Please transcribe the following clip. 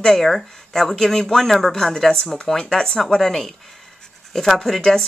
There, that would give me one number behind the decimal point. That's not what I need. If I put a decimal